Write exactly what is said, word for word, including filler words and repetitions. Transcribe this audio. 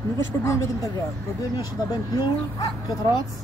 Nuk është problem vetëm te gratë, problemi është që ta bëjmë të njohur këtë racë.